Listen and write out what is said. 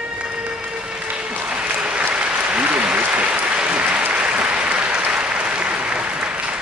无论如何。